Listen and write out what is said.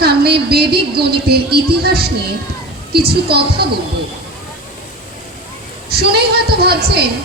সামনে বেদিক গণিতের ইতিহাস নিয়ে কিছু কথা বলবো। শুনেই হয়তো ভাবছেন।